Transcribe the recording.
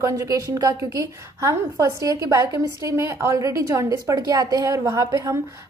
conjugation का, क्योंकि हम फर्स्ट ईयर की बायोकेमिस्ट्री में ऑलरेडी जॉन्डिस पढ़ के आते हैं और वहाँ पे हम